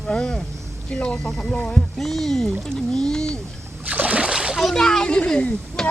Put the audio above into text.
เออ กิโล2-3 โลนะ นี่ต้องอย่างนี้ ใช้ได้ดิ